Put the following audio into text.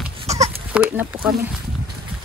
Uwi na po kami.